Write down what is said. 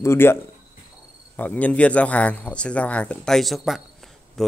Bưu điện hoặc nhân viên giao hàng họ sẽ giao hàng tận tay cho các bạn. Rồi.